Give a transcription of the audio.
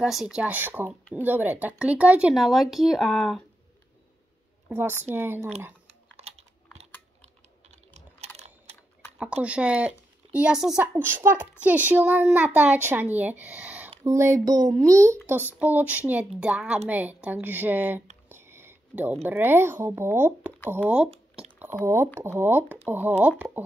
Asi ťažko. Dobre, tak klikajte na lajky a vlastne, dobre. Akože ja som sa už fakt tešil na natáčanie, lebo my to spoločne dáme, takže dobre, hop, hop, hop, hop, hop, hop.